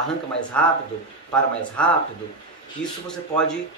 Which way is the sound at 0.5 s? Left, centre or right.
Centre.